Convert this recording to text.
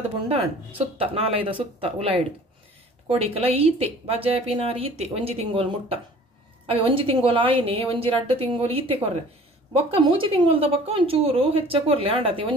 ಬುಂಡಾಣ್ ಸುತ್ತ ನಾಲೈದ ಸುತ್ತ ಉಲಾಯ್ಡು ಕೊಡಿಕಲ ಈತೆ ಬಜಾಯ ಪಿನಾರ್ ಈತೆ ಒಂಜಿ ತಿಂಗೋಲು ಮುಟ್ಟ ಅವೆ ಒಂಜಿ ತಿಂಗೋಲು ಆಯಿನೆ ಒಂಜಿ ರಡ್ಡು ತಿಂಗೋಲು ಈತೆ ಕೊರ್ರೆ ಬೊಕ್ಕ ಮೂಜಿ ತಿಂಗೋಲ್ದ ಬೊಕ್ಕ ಒಂಚೂರು ಹೆಚ್ಚ ಕೊರ್ಲೆ ಆಂಡತಿ.